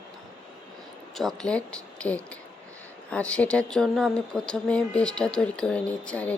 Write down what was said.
Chocolate cake. আর সেটার জন্য আমি প্রথমে বেসটা তৈরি করে নিচ্ছি। আর